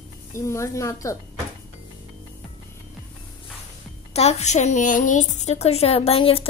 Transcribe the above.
I można to tak przemienić, tylko że będzie wtedy.